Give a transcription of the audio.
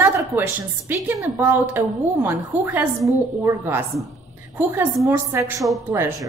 Another question, speaking about a woman who has more orgasm, who has more sexual pleasure.